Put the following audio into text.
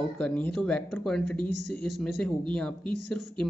Out करनी है। तो वेक्टर क्वांटिटीज इसमें से होगी आपकी सिर्फ।